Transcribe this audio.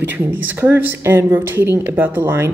Between these curves and rotating about the line.